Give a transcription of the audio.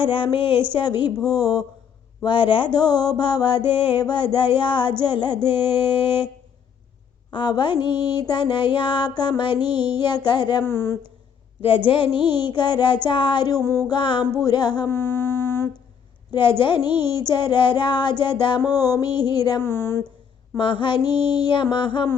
രമേശ വിഭോ വരദോ ഭവദേവദയാജലധേ. അവനീതനയാ കമനീയകരം രജനീകരചാരുമുഖാംബുരഹം രജനീചരരാജദമോ മിഹിരം മഹനീയമഹം.